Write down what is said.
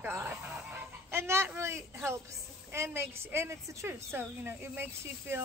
God. And that really helps and it's the truth. So, you know, it makes you feel.